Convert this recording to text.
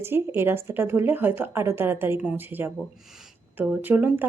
এই রাস্তাটা ধরলে হয়তো আরও তাড়াতাড়ি পৌঁছে যাব। তো চলুন।